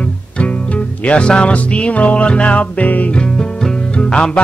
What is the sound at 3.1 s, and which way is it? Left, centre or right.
Music, centre.